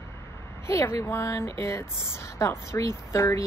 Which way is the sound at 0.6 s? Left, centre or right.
Left.